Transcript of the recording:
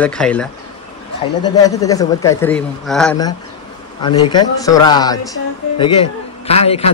खायला खायला तर द्यायचं त्याच्यासोबत काहीतरी, हा ना. आणि हे काय स्वराज, हे घे, खा, हे खा.